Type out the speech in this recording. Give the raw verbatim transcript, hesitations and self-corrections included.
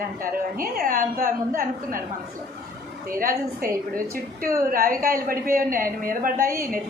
అంటారు అని అంత ముందు అనుకున్నాడు మనసులో. తీరా చూస్తే ఇప్పుడు చుట్టూ రావికాయలు పడిపోయి ఉన్నాయి, ఆయన మీద పడ్డాయి, నెత్తి.